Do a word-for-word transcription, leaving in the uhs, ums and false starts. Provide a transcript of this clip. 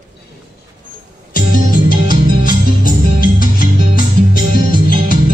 (no speech)